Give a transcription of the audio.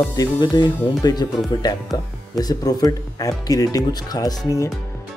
आप देखोगे तो ये होम पेज है प्रोफिट ऐप का। वैसे प्रोफिट ऐप की रेटिंग कुछ खास नहीं है।